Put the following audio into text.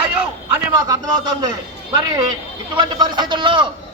అని మాకు అర్థమవుతుంది. మరి ఇటువంటి పరిస్థితుల్లో